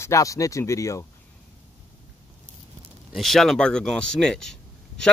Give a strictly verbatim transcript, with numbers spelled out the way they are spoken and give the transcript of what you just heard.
Stop snitching video. And Schellenberger gonna snitch.